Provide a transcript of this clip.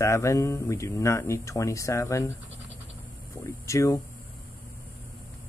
We do not need 27. 42.